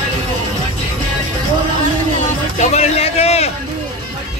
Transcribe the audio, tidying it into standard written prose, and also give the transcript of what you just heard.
कमर हिला के।